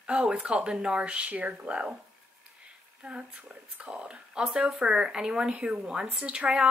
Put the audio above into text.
Oh, it's called the NARS Sheerglow. That's what it's called. Also, for anyone who wants to try out